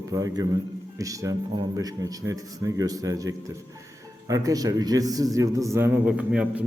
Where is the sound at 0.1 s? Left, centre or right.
Centre.